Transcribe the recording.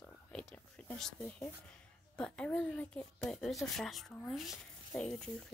So I didn't finish the hair. But I really like it. But it was a fast drawing that you drew for.